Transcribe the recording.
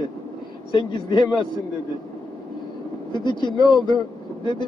Sen gizleyemezsin dedi. Dedi ki ne oldu? Dedi.